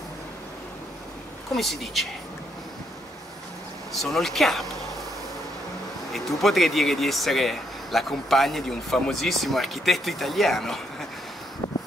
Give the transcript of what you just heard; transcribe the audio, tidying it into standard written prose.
Come si dice? Sono il capo. E tu potrei dire di essere la compagna di un famosissimo architetto italiano.